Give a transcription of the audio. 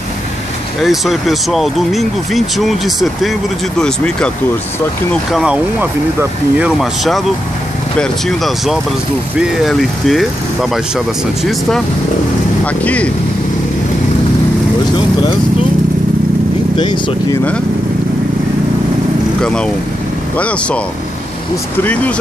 É isso aí, pessoal. Domingo 21 de setembro de 2014. Estou aqui no Canal 1, Avenida Pinheiro Machado, pertinho das obras do VLT, da Baixada Santista. Aqui, hoje tem um trânsito intenso aqui, né? No Canal 1. Olha só, os trilhos.